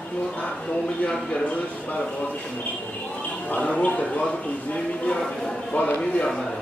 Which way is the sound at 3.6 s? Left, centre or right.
Left.